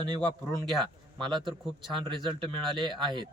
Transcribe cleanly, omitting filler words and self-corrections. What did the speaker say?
वापरून घ्या. मला तर खूप छान रिझल्ट मिळाले आहेत.